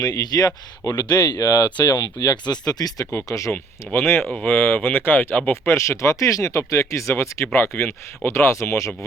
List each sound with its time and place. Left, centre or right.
0.0 s speech: left
3.2 s speech: left
3.5 s speech: left
7.4 s speech: left